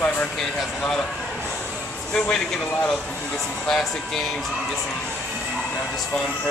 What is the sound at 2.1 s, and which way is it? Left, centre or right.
Speech, centre.